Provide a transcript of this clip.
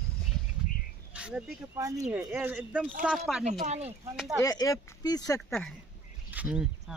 नदी के पानी है ये, एकदम साफ पानी है। ये पी सकता है।